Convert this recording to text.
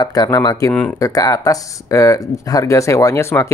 Karena makin ke atas harga sewanya semakin